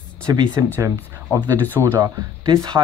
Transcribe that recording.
To be symptoms of the disorder. This high